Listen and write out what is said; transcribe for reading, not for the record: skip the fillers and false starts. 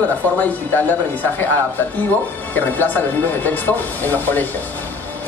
Plataforma digital de aprendizaje adaptativo que reemplaza los libros de texto en los colegios.